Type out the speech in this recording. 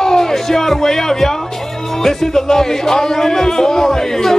She all the way up, y'all. This is the lovely Ari Mori.